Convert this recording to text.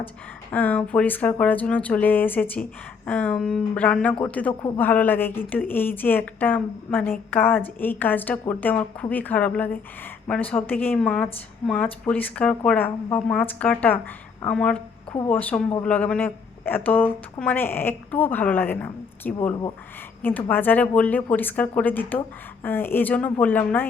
পরিষ্কার করার জন্য চলে এসেছি। রান্না করতে তো খুব ভালো লাগে, কিন্তু এই যে একটা মানে কাজ, এই কাজটা করতে আমার খুবই খারাপ লাগে। মানে সবথেকে এই মাছ মাছ পরিষ্কার করা বা মাছ কাটা আমার খুব অসম্ভব লাগে, মানে এত মানে একটুও ভালো লাগে না, কি বলবো। কিন্তু বাজারে বললে পরিষ্কার করে দিত, এই জন্য বললাম না।